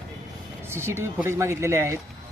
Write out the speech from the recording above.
CCTV footage मागितलेले आहेत.